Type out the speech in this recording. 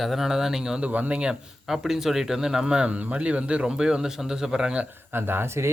அதனால தான் நீங்கள் வந்து வந்தீங்க அப்படின்னு சொல்லிட்டு வந்து நம்ம மல்லி வந்து ரொம்பவே வந்து சந்தோஷப்படுறாங்க. அந்த ஆசிரியை.